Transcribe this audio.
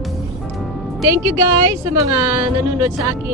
Thank you guys sa mga nanonood sa aking